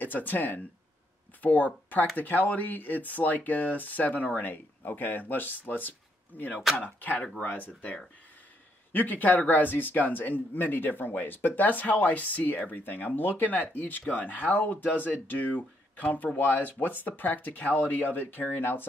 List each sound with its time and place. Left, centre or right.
0.0 s speech: left